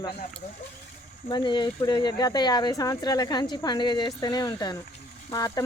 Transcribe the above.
మన ఇప్పుడు గత 50 సంవత్సరాల కాంచి పండుగ చేస్తూనే ఉంటాను. మా అత్త.